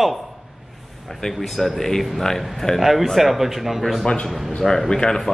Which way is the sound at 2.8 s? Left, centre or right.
Centre.